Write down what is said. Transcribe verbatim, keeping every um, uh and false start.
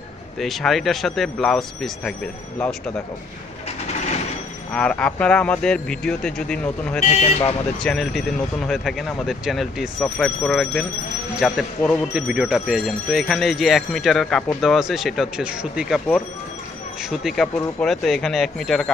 তো এই শাড়িটার সাথে ব্লাউজ পিস থাকবে, ব্লাউজটা দেখাও। আর আপনারা আমাদের ভিডিওতে যদি নতুন হয়ে থাকেন বা আমাদের চ্যানেলটিতে নতুন হয়ে থাকেন, আমাদের চ্যানেলটি সাবস্ক্রাইব করে রাখবেন যাতে পরবর্তী ভিডিওটা পেয়ে যান। তো এখানে এই যে এক মিটারের কাপড় দেওয়া আছে সেটা হচ্ছে সুতি কাপড়, সুতি কাপড়ের উপরে তো এখানে এক মিটার।